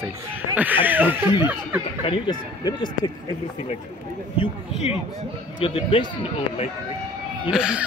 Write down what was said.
You kill it. Can you just let me just take everything, like you kill it. You're the best in all. Like you know this.